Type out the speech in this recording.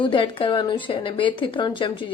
દૂધ એડ કરવાનું છે અને 2થી 3 ચમચી.